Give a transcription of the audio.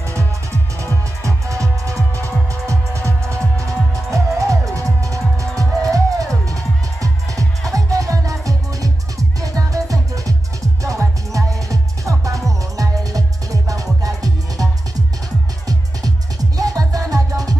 (no speech)